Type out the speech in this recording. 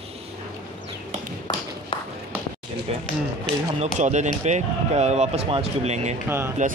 दिन पे फिर हम लोग 14 दिन पे वापस 5 क्यूब लेंगे। हाँ। प्लस।